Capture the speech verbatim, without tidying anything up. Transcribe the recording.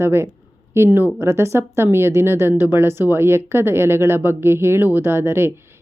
ಇನ್ನು ರಥಸಪ್ತಮಿಯ ದಿನದಂದು ಬಳಸುವ ಎಕ್ಕದ ಎಲೆಗಳ ಬಗ್ಗೆ ಹೇಳುವುದಾದರೆ.